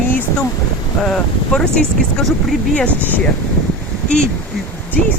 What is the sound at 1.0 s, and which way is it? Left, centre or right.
Speech, centre.